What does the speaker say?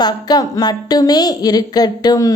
பக்கம் மட்டுமே இருக்கட்டும்.